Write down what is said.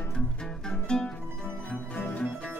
(no speech)